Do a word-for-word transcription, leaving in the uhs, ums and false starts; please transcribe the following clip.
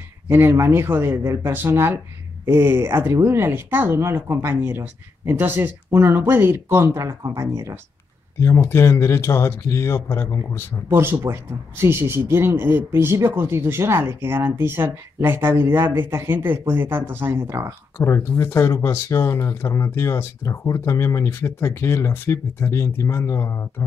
En el manejo de, del personal eh, atribuible al Estado, no a los compañeros. Entonces, uno no puede ir contra los compañeros. Digamos, tienen derechos adquiridos para concursar. Por supuesto, sí, sí, sí, tienen eh, principios constitucionales que garantizan la estabilidad de esta gente después de tantos años de trabajo. Correcto. Esta agrupación alternativa Sitrajur también manifiesta que la A F I P estaría intimando a